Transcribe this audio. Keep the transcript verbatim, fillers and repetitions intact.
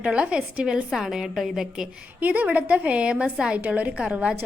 ആയിട്ടുള്ള ഫെസ്റ്റിവൽസ് ആണ് കേട്ടോ ഇതൊക്കെ. ഇത് ഇവിടുത്തെ ഫേമസ് ആയിട്ടുള്ളൊരു കറുവാ.